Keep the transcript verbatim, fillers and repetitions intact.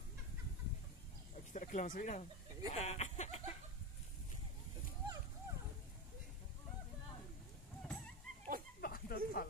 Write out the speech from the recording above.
Kita kelam sudah. Oh,